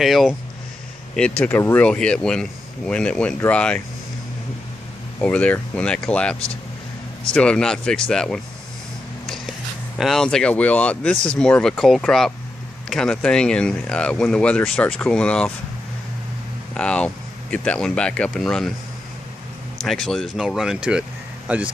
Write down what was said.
Kale, it took a real hit when it went dry over there, when that collapsed. Still have not fixed that one. And I don't think I will. This is more of a cole crop kind of thing, and when the weather starts cooling off, I'll get that one back up and running. Actually, there's no running to it. I just